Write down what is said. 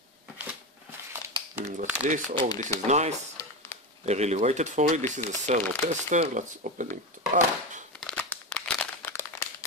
And what's this? Oh, this is nice. I really waited for it. This is a servo tester. Let's open it up.